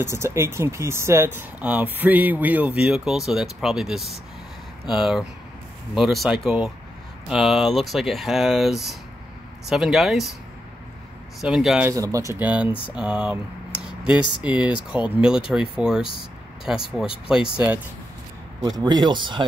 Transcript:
It's an 18-piece set, Freewheel vehicle, so that's probably this motorcycle. Looks like it has seven guys and a bunch of guns. This is called Military Force Task Force playset with real size.